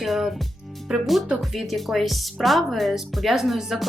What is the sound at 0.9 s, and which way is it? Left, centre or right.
Speech, centre.